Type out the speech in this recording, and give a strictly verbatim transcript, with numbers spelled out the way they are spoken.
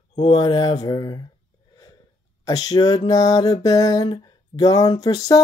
Whatever. I should not have been gone for so.